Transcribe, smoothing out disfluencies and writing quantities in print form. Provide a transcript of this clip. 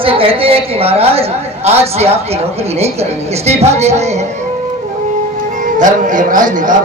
से कहते हैं कि महाराज आज से आपकी नौकरी नहीं करेंगे, इस्तीफा दे रहे हैं। धर्म यमराज ने कहा।